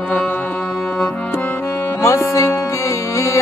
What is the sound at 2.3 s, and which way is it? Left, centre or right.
Music, left.